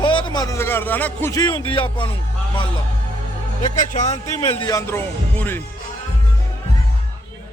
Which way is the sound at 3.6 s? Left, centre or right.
Left.